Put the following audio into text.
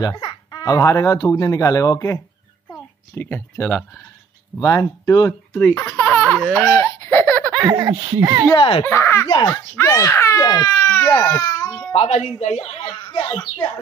अब हारेगा थूकने निकालेगा। ओके ठीक है, चला 1 2 3। Yes yes yes yes yes, पापा जीत गए। Yes yes.